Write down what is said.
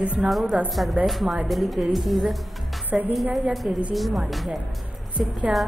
جس نال اوہ دس سکدا ہے سماج دے لئی کیہڑی چیز صحیح ہے جاں کیہڑی چیز ماڑی ہے۔ سکھیا۔